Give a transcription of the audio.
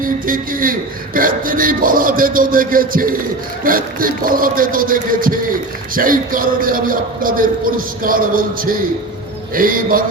ঠিকই, পেতনি পালাতে তো দেখেছি, পেতনি পালাতে তো দেখেছি। সেই কারণে আমি আপনাদের পরিষ্কার বলছি, এই।